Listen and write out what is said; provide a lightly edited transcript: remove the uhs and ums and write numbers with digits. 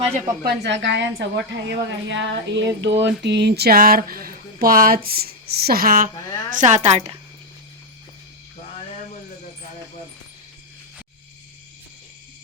माझ्या पप्पांचा गायांचा गोठा आहे बघा. या 1, 2, 3, 4, 5, 6, 7, 8. काळ्या म्हणलं का काळ्या.